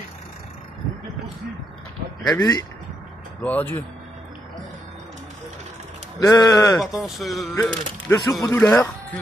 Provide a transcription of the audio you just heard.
Rémi. Gloire à Dieu. Le souffre-douleur.